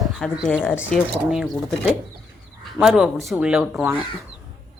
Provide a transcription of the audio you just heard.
அதுக்கு அரிசியோ குருணையோ கொடுத்துட்டு மருவா பிடிச்சி உள்ளே விட்ருவாங்க.